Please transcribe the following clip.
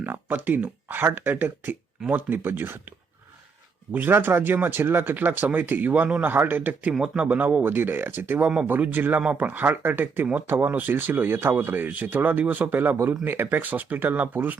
પતિનું હાર્ટ એટેકથી મોત નીપજ્યું હતું. ગુજરાત રાજ્યમાં છેલ્લા કેટલાક સમયથી યુવાનોના હાર્ટ એટેકથી મોતના બનાવો વધી રહ્યા છે. તેવામાં ભરૂચ જિલ્લામાં પણ હાર્ટ એટેકથી મોત થવાનો સિલસિલો યથાવત રહ્યો છે. થોડા દિવસો પહેલા ભરૂચની એપેક્સ હોસ્પિટલના પુરુષ